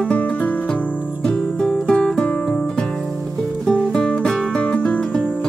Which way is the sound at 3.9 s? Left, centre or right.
Centre.